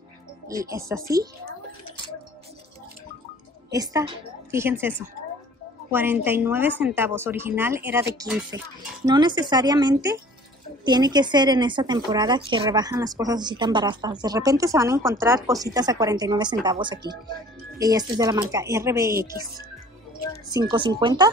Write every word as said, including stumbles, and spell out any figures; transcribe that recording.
Y es así. Esta, fíjense eso, cuarenta y nueve centavos. Original era de quince. No necesariamente tiene que ser en esta temporada que rebajan las cosas así tan baratas. De repente se van a encontrar cositas a cuarenta y nueve centavos aquí. Y esta es de la marca R B X. cinco cincuenta.